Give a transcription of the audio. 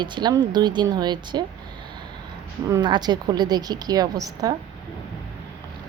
দিয়েছিলাম, 2 দিন হয়েছে। আজকে খুলে দেখি কি অবস্থা।